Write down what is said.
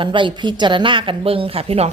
กันไว้พิจารณากันเบิ่งค่ะพี่น้อง